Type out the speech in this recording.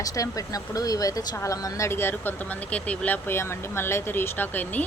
Last time పెట్టినప్పుడు ఇవైతే చాలా మంది అడిగారు, కొంతమందికి అయితే ఇవ్వలేకపోయామండి. మళ్ళీ అయితే రీస్టాక్ అయింది.